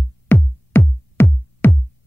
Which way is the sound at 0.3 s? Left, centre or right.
Left.